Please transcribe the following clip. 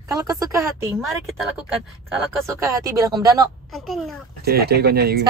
Kalau kau suka hati, mari kita lakukan. Kalau kau suka hati, bilang Om Dano. Dia kon nyanyi.